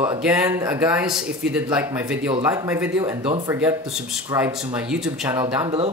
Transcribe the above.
Again, guys, if you did like my video, like my video, and don't forget to subscribe to my YouTube channel down below.